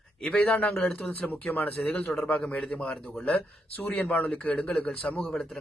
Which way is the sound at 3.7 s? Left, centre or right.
Left.